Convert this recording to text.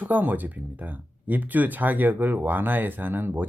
추가 모집입니다. 입주 자격을 완화해서 하는